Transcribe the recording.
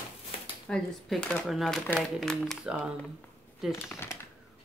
I just picked up another bag of these dish.